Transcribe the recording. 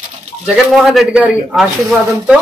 జగన్మోహన్ రెడ్డి గారి ఆశీర్వాదంతో.